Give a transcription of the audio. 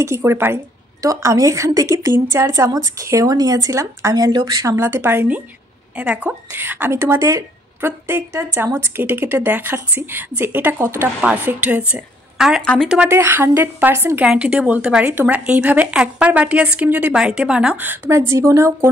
কি করে পারি। তো আমি এখান থেকে 3-4 চামচ খেয়েও নিয়েছিলাম, আমি আর লোভ সামলাতে পারিনি। এ দেখো, আমি তোমাদের প্রত্যেকটা চামচ কেটে কেটে দেখাচ্ছি যে এটা কতটা পারফেক্ট হয়েছে। আর আমি তোমাদের 100% গ্যারান্টি দিয়ে বলতে পারি, তোমরা এইভাবে একবার বাটি আইসক্রিম যদি বাড়িতে বানাও, তোমরা জীবনেও কোনো